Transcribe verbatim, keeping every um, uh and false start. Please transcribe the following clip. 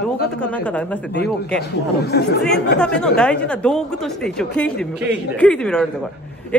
動画とかなんかで話して出ようけん、あの出演のための大事な道具として一応経費で経費で経費で見られるから。え。